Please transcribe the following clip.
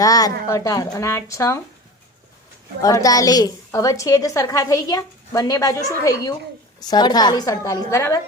18. 18 અને 8 છ 48. હવે છેદ સરખા થઈ ગયા. બંને બાજુ શું થઈ ગયું? સરખા. 48 48, બરાબર.